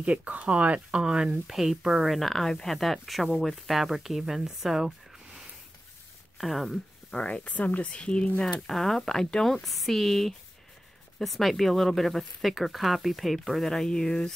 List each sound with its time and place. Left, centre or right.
0.0 s speech: right; by 6.8 s centre
7.1 s speech: centre